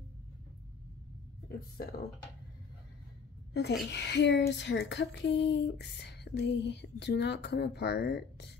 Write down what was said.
So, okay, here's her cupcakes. They do not come apart.